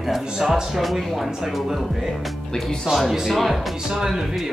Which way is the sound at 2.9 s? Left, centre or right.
Right.